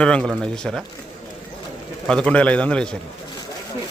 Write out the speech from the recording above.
రంగులు ఉన్నాయి చూసారా? 11,500 వేశారు.